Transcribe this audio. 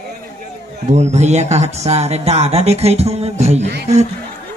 बोल भैया का हट सारे दादा देखा हूँ मैं भैया।